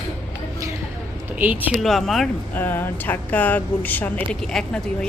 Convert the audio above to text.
তো এই ছিল আমার ঢাকা গুলশান, এটা কি এক না দুই ভাইয়া?